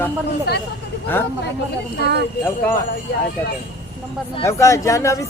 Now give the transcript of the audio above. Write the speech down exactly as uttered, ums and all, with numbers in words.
हा? हो का? ऐका तर. हो का, ज्यांना बी.